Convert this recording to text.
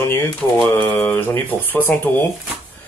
J'en ai eu pour 60 euros.